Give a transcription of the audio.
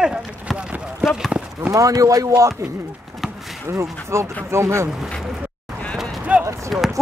Romano, why you walking? Film him. That's yours.